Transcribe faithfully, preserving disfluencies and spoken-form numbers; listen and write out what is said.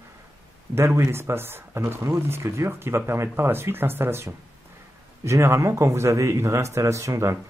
d'allouer l'espace à notre nouveau disque dur qui va permettre par la suite l'installation. Généralement, quand vous avez une réinstallation d'un